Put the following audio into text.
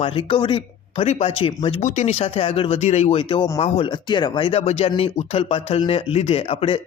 Recovery ફરી પાછી મજબૂતીની સાથે આગળ વધી રહી હોય તેવો માહોલ અત્યારે વાયદા બજારની ઉથલપાથલને લીધે આપણે.